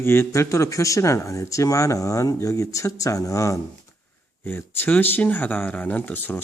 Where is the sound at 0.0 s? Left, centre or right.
Left.